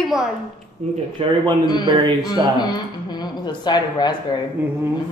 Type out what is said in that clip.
One. Okay, cherry one in the berry style. With a side of raspberry.